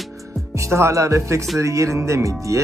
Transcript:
İşte hala refleksleri yerinde mi diye.